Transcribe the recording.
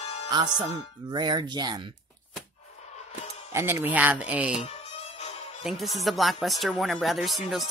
Awesome rare gem. And then we have a, I think this is the Blockbuster Warner Brothers Noodles.